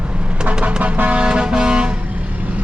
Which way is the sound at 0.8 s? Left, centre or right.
Right.